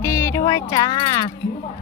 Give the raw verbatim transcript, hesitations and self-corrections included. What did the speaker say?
ดีด้วยจ้า